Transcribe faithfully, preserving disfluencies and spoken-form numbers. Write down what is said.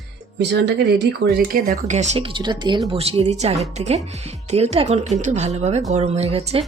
মিশ্রণটাকে ready করে রেখে দেখো গ্যাসে কিছুটা তেল বসিয়ে দিচ্ছি আগের থেকে। তেলটা এখন কিন্তু ভালোভাবে গরম হয়ে গেছে।